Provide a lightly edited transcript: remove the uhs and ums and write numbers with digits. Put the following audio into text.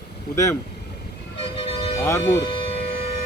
ఉదయం ఆర్మూర్.